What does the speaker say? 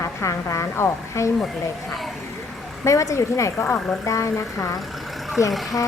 ทางร้านออกให้หมดเลยค่ะ ไม่ว่าจะอยู่ที่ไหนก็ออกรถได้นะคะ เพียงแค่